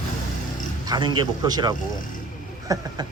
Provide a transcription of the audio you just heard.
다는 게 목표시라고.